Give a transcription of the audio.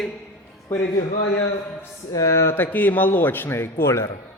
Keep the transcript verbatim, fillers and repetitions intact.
Перебігає в е, такий молочний колір.